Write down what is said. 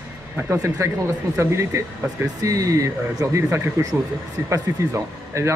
Maintenant, c'est une très grande responsabilité, parce que si je leur dis de faire quelque chose, c'est pas suffisant. Elle